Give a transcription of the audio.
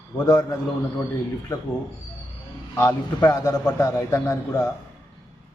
గోదావరి నదిలో ఉన్నటువంటి లిఫ్ట్లకు, ఆ లిఫ్ట్పై ఆధారపడ్డ రైతాంగానికి కూడా.